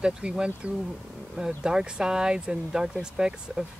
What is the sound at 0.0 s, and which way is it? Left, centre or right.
Speech, centre.